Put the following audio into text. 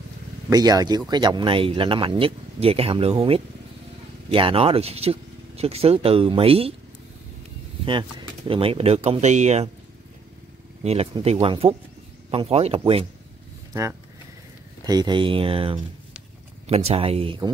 Bây giờ chỉ có cái dòng này là nó mạnh nhất về cái hàm lượng humic, và nó được xuất xứ từ Mỹ ha, từ Mỹ, được công ty như là công ty Hoàng Phúc phân phối độc quyền ha. Thì mình xài cũng.